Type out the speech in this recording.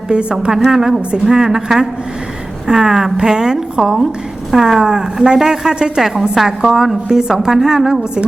ปี 2565 นะคะ แผนของ รายได้ค่าใช้จ่ายของสหกรณ์ปี 2565